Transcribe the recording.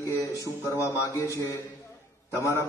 શું કરવા માંગે છે, તમારા.